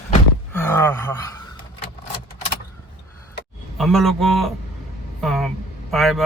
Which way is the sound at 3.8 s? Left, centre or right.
Centre.